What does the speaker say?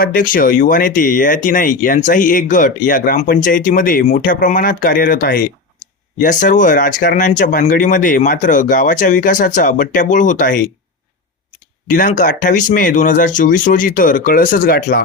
अध्यक्ष युवा नेते ययाती नाईक यांचाही एक गट या ग्रामपंचायतीमध्ये मोठ्या प्रमाणात कार्यरत आहे. या सर्व राजकारणांच्या भानगडीमध्ये मात्र गावाच्या विकासाचा बट्ट्याबोळ होत आहे. दिनांक 28 मे 2024 रोजी तर कळसच गाठला.